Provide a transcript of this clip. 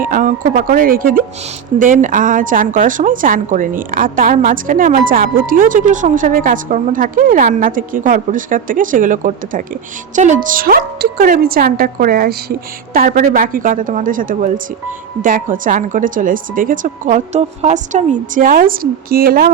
খোপা করে রেখে দিই। দেন চান করার সময় চান করে নিই। আর তার মাঝখানে আমার যাবতীয় যেগুলো সংসারের কাজকর্ম থাকে, রান্না থেকে ঘর পরিষ্কার থেকে, সেগুলো করতে থাকি। চলো ঝট করে আমি চানটা করে আসি, তারপরে বাকি কথা তোমাদের সাথে বলছি। দেখো চান করে চলে এসেছি, দেখেছো কত ফাস্ট আমি জাস্ট গেলাম।